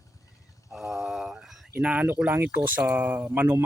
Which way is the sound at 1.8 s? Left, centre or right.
Right.